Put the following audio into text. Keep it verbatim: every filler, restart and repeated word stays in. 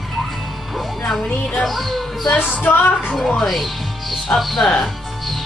Now we need um, the first star coin. It's up there.